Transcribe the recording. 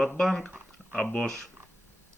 Приватбанк або ж.